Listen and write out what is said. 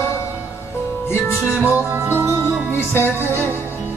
いつもの店で。